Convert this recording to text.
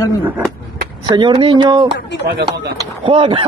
Señor Niño. Juaca.